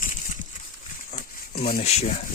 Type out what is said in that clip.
У мене ще.